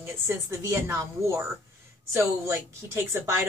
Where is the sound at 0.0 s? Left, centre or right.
Right.